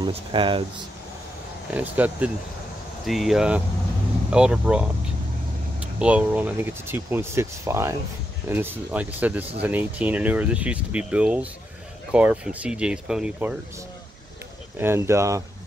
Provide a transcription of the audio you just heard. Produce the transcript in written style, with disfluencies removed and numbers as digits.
Pads, and it's got the Edelbrock blower on. I think it's a 2.65, and this is, like I said, this is an 18 or newer. This used to be Bill's car from CJ's Pony Parts, and